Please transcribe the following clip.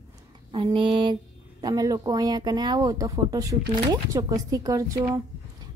અને તમે લોકો અહીંયા કને આવો તો ફોટોશૂટને એ ચોક્કસથી કરજો.